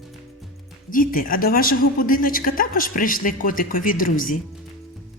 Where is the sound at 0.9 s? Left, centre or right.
Left.